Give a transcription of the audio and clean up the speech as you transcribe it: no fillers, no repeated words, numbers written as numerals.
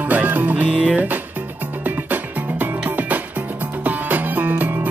Right here.